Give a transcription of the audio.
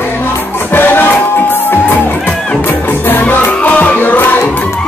Stand up. Stand up for your right.